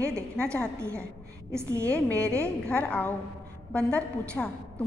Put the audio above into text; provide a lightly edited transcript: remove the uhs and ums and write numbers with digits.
देखना चाहती है, इसलिए मेरे घर आओ। बंदर पूछा,